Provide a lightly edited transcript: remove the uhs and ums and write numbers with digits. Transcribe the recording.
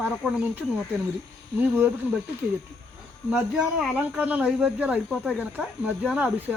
11 నుంచి 108 మీ ఓపికను బట్టి చేయొచ్చు. మధ్యాహ్నం అలంకరణ నైవేద్యాలు అయిపోతాయి కనుక మధ్యాహ్నం అభిషేకం.